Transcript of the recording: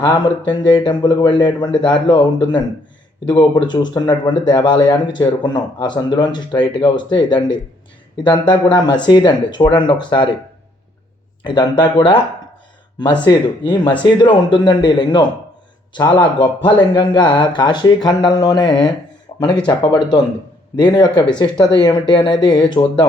మహామృత్యుంజయ టెంపుల్కి వెళ్ళేటువంటి దారిలో ఉంటుందండి. ఇదిగో ఇప్పుడు చూస్తున్నటువంటి దేవాలయానికి చేరుకున్నాం. ఆ సందులోంచి స్ట్రైట్గా వస్తే ఇదండి. ఇదంతా కూడా మసీద్ అండి. చూడండి ఒకసారి, ఇదంతా కూడా మసీదు. ఈ మసీదులో ఉంటుందండి ఈ లింగం. చాలా గొప్ప లింగంగా కాశీఖండంలోనే మనకి చెప్పబడుతోంది. దీని యొక్క విశిష్టత ఏమిటి అనేది చూద్దాం.